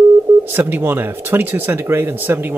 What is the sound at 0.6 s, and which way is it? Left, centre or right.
Speech, right.